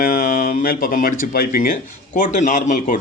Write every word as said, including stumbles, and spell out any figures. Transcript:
மேல் பக்கம் மடித்து பைப்பிங்கு, கோட்டு நார்மல் கோட்டு.